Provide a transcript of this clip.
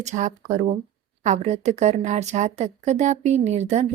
જાપ કરવો. આ વ્રત કરનાર જાતક કદાપી નિર્ધન.